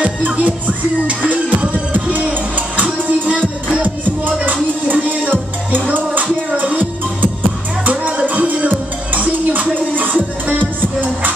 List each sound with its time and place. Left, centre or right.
0.2 s music: right
4.5 s music: right